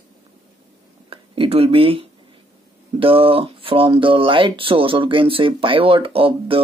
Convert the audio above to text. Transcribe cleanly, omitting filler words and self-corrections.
It will be the from the light source, or you can say pivot of the